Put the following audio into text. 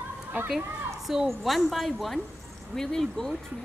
Okay, so one by one we will go through.